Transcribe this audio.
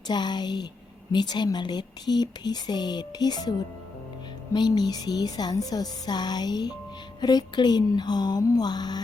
ใจไม่ใช่เมล็ดที่พิเศษที่สุด ไม่มีสีสันสดใส หรือกลิ่นหอมหวาน